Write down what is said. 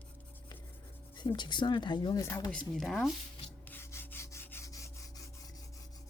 선생님 직선을 다 이용해서 하고 있습니다.